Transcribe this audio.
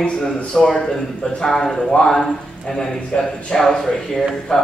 And then the sword, then the baton or the wand, and then he's got the chalice right here, the cup.